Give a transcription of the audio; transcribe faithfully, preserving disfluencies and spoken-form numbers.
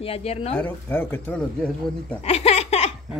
Y ayer no. Claro, claro que todos los días es bonita.